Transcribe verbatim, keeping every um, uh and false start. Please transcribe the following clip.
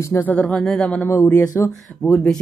বিচনা চাদৰখনে তাৰমানে মই উৰি আছোঁ বহুত বেছি।